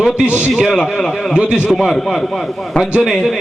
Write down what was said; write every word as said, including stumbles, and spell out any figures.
ಜ್ಯೋತಿಷ್ ಕೇರಳ, ಜ್ಯೋತಿಷ್ ಕುಮಾರ್ ಅಂಚನೆ.